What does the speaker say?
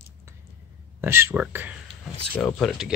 That should work. Let's go put it together.